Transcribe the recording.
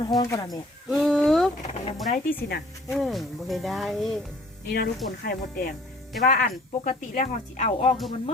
ฮ้อนก่อนนะแม่ อือ ยังบ่ได้ติสินะ อืมบ่ได้ได้ นี่นะทุกคนไข่มดแดง แต่ว่าอันปกติแล้วเราสิเอาออกคือมัน